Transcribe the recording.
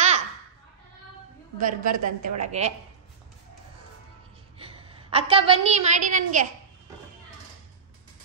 ಬರ್ಬಾರ್ದಂತೆ ಒಳಗೆ. ಅಕ್ಕ ಬನ್ನಿ ಮಾಡಿ ನನಗೆ.